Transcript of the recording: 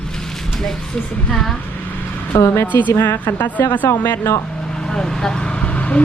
เมตร 45 เออ เมตร 45 คันตัดเสื้อก็ 2 เมตรเนาะ เออ ตัด